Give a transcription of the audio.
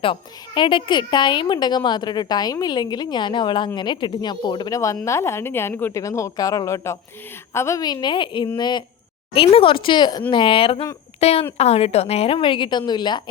കേട്ടോ. ഇടയ്ക്ക് ടൈം ഉണ്ടെങ്കിൽ മാത്രമേ കേട്ടോ, ടൈം ഇല്ലെങ്കിൽ ഞാൻ അവളെ അങ്ങനെ ഇട്ടിട്ട് ഞാൻ പോകും. പിന്നെ വന്നാലാണ് ഞാൻ കുട്ടീനെ നോക്കാറുള്ളൂ കേട്ടോ. അപ്പോൾ പിന്നെ ഇന്ന് കുറച്ച് നേരത്തെ ആണ് കേട്ടോ, നേരം വൈകിട്ടൊന്നുമില്ല.